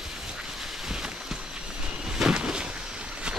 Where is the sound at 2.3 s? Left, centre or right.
Centre.